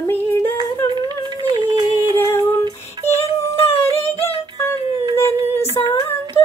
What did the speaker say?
നേരവും എന്നരികിൽ വന്നൻ.